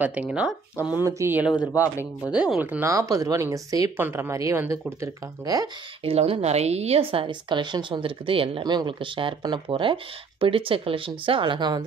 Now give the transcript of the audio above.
பார்த்தீங்கன்னா 370 ரூபா அப்படிங்கும்போது உங்களுக்கு 40 ரூபா நீங்கள் சேவ் பண்ணுற மாதிரியே வந்து கொடுத்துருக்காங்க. இதில் வந்து நிறைய சாரீஸ் கலெக்ஷன்ஸ் வந்து இருக்குது. எல்லாமே உங்களுக்கு ஷேர் பண்ண போகிறேன். பிடிச்ச கலெக்ஷன்ஸை அழகாக வந்து.